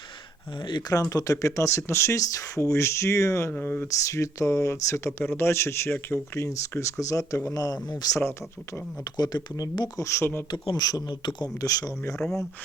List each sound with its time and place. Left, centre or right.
0.6 s speech: left
1.1 s speech: left
3.5 s speech: left
3.8 s speech: left
7.5 s speech: left
8.2 s speech: left
9.0 s speech: left
10.0 s speech: left
10.5 s speech: left
11.6 s speech: left
12.1 s speech: centre